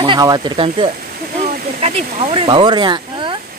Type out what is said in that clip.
Mengkhawatirkan tuh. Mengkhawatirkan di power. Powernya.